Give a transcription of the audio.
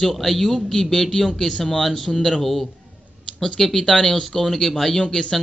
जो अय्यूब की बेटियों के समान सुंदर हो। उसके पिता ने उसको उनके भाइयों के संग।